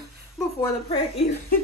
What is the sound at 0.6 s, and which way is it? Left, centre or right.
Speech, left.